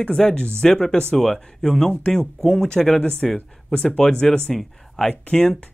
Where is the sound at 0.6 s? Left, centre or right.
Centre.